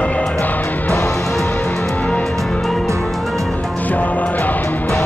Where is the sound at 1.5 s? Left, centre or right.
Left.